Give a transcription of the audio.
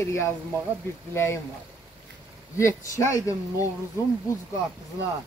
Yazmağa bir diləyim var. Yetişəydim Novruzun buz qarpızına.